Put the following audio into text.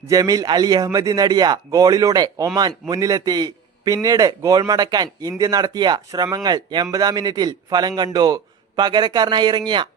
ജമീൽ അലി അഹമ്മദി നേടിയ ഗോളിലൂടെ ഒമാൻ മുന്നിലെത്തി. പിന്നീട് ഗോൾ മടക്കാൻ ഇന്ത്യ നടത്തിയ ശ്രമങ്ങൾ 80-ാം മിനിറ്റിൽ ഫലം കണ്ടു. പകരക്കാരനായി ഇറങ്ങിയ